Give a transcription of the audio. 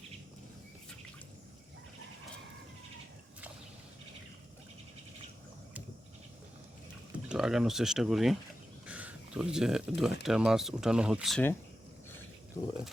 একটু আগানোর চেষ্টা করি। তো ওই যে দু একটা মাছ উঠানো হচ্ছে। তো।